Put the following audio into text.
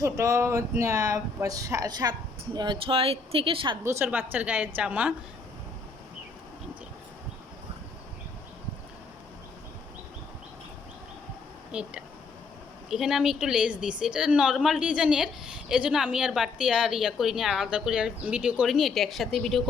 ছোট 6 থেকে 7 বছর বাচ্চার গায়ের জামা। এটা এখানে আমি একটু লেস দিছি, এটা নর্মাল ডিজাইনের, এজন্য আমি আর বাড়তি আর ইয়া করিনি, আর আলাদা করে আর ভিডিও করিনি, এটা একসাথে ভিডিও।